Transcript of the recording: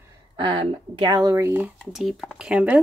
Gallery Deep Canvas.